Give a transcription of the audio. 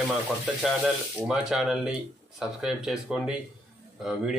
మా కొత్త ఛానల్ ఉమా ఛానల్ని సబ్స్క్రైబ్ చేసుకోండి. వీడియో.